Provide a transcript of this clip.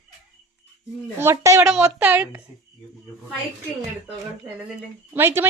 മുട്ട ഇവിടെ മൊത്തം അഴുക്ക്. മൈക്ക് ഇങ്ങെടുത്തോ, കുഴപ്പമില്ല നിന്റെ. മൈക്ക്.